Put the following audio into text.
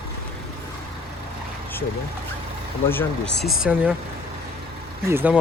Şöyle halojen bir sis yanıyor. Bir de